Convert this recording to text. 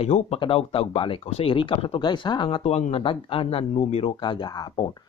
I hope makadaog ta og balik. O sa i-recap sa to guys ha, ang ato ang nadag-an na numero kagahapon.